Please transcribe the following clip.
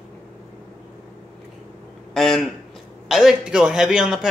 And I like to go heavy on the